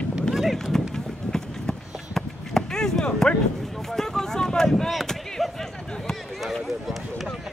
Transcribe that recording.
Israel, stick on somebody, man.